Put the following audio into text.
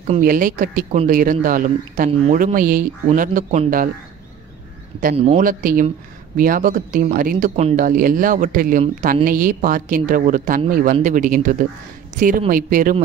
எல்லை கட்டி கொண்டு இருந்தாலும் தன் முழுமையை உணர்ந்து கொண்டால், தன் மூலத்தையும் வியாபகத்தையும் அறிந்து கொண்டால் எல்லாவற்றிலும் தன்னையே பார்க்கின்ற ஒரு தன்மை வந்து விடுகின்றது. சிறுமை பெருமை.